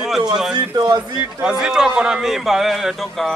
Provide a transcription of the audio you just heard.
Wazito, wazito. Wazito wako na mimba wewe, toka.